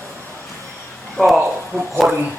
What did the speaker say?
ก็ทุกคน